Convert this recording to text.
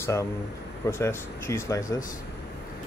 Some processed cheese slices.